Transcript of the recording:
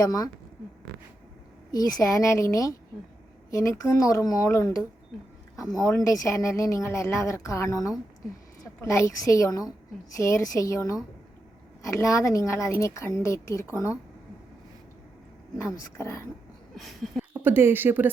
ഈ ചാനലിനെ എനിക്കെന്നൊരു മോളുണ്ട്. ആ മോളിന്റെ ചാനലിനെ നിങ്ങളെല്ലാവരും കാണണം, ലൈക്ക് ചെയ്യണം, ഷെയർ ചെയ്യണം. അല്ലാതെ നിങ്ങൾ അതിനെ കണ്ടെത്തിയിരിക്കണം. നമസ്കാരമാണ്. അപ്പോൾ ദേശീയ.